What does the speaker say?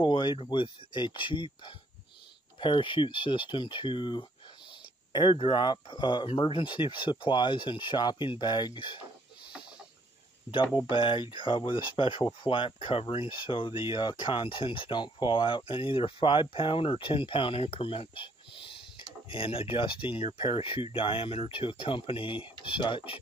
Deployed with a cheap parachute system to airdrop emergency supplies and shopping bags, double bagged with a special flap covering so the contents don't fall out, in either 5-pound or 10-pound increments, and adjusting your parachute diameter to accompany such.